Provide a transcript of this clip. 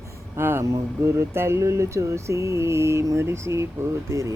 ఆ ముగ్గురు తల్లులు చూసి మురిసిపోతిరి.